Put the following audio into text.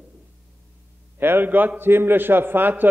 Herr Gott, himmlischer Vater,